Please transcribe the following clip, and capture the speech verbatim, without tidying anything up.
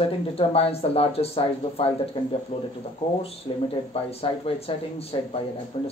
Setting determines the largest size of the file that can be uploaded to the course, limited by site-wide settings set by an administrator.